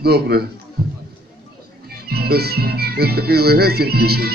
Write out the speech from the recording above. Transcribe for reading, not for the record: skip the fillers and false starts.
Добре. Ось він такий легесенький, що.